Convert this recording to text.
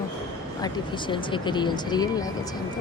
Artificial છે કે real છે? રિયલ લાગે છે આમ તો.